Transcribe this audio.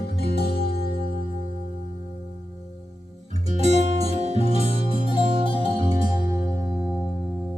(no speech)